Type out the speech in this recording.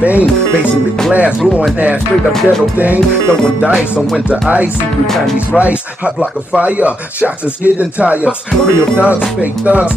Facing the glass, blowing ass, straight up ghetto thing. Throwing dice on winter ice, eating Chinese rice, hot block of fire, shots and skidding tires. Real thugs, fake thugs.